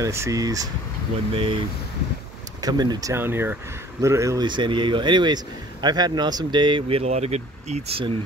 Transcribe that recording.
Of sees when they come into town here, Little Italy, San Diego. Anyways, I've had an awesome day. We had a lot of good eats and